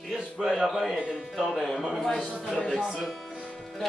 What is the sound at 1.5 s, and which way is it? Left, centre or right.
Speech, centre.